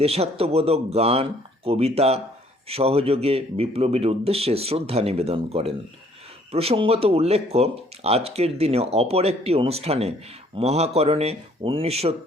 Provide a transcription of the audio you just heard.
দেশাত্মবোধক গান, কবিতা সহযোগে বিপ্লবীর উদ্দেশ্যে শ্রদ্ধা নিবেদন করেন। প্রসঙ্গত উল্লেখ্য, আজকের দিনে অপর একটি অনুষ্ঠানে মহাকরণে 1900।